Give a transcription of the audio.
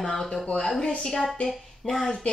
男がうれしがって泣いて。